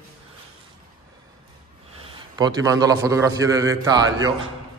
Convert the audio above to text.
Poi ti mando la fotografia del dettaglio.